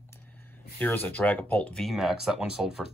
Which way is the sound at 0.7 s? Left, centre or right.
Left.